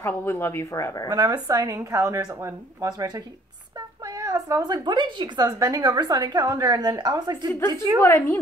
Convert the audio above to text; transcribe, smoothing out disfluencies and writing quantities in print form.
Probably love you forever. When I was signing calendars at one Monster Ranch, he smacked my ass, and I was like, what did you? Because I was bending over signing a calendar, and then I was like, did you? This is what I mean.